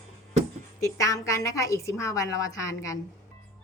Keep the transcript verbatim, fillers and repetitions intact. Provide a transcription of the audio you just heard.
ติดตามกันนะคะ อีก สิบห้า วันเรามาทานกัน